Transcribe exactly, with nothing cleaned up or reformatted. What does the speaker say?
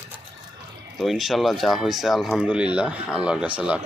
তো ইনশাল্লাহ যা হয়েছে আলহামদুলিল্লাহ, আল্লাহর কাছে লাখ।